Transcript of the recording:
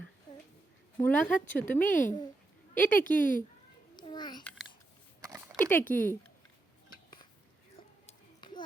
মূলা খাচ্ছ তুমি? এটা কি? এটা কি?